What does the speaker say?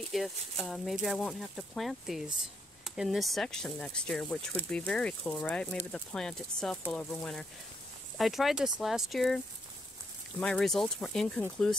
If maybe I won't have to plant these in this section next year, which would be very cool, right? Maybe the plant itself will overwinter. I tried this last year. My results were inconclusive.